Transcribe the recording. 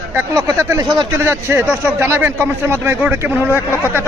1,43,000 চলে যাচ্ছে। দর্শক জানাবেন কমেন্টসের মাধ্যমে গরুটা কেমন হলো। 1 লক্ষ।